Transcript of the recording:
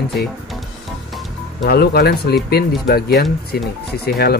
Sih. Lalu kalian selipin di bagian sini, sisi helm.